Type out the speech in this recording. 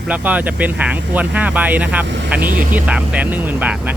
แล้วก็จะเป็นหางทวน 5 ใบนะครับคันนี้อยู่ที่ 310,000 บาทนะ